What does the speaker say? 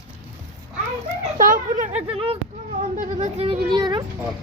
Ben bunun adını unuttum ama onların adını biliyorum.